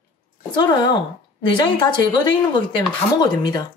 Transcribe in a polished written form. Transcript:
썰어요. 내장이 다 제거되어 있는 거기 때문에 다 먹어야 됩니다.